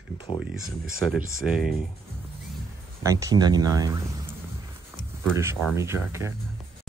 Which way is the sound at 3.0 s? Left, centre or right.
Centre.